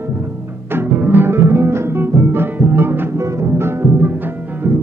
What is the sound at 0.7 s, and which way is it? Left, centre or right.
Music, right.